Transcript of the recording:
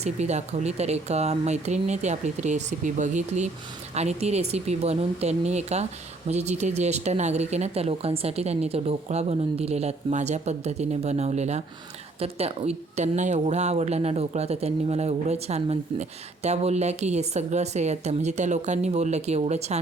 Recipe दाखवली. तर एका मैत्रिणीने ती आपली ती रेसिपी बघितली आणि ती रेसिपी बनवून त्यांनी एका म्हणजे जिथे ज्येष्ठ नागरिक आहे ना त्या लोकांसाठी त्यांनी तो ढोकळा बनवून दिलेला, माझ्या पद्धतीने बनवलेला. तर त्यांना एवढा आवडला ना ढोकळा, तर त्यांनी मला एवढं छान त्या बोलल्या की हे सगळं श्रेय त्या म्हणजे त्या लोकांनी बोललं की एवढं छान.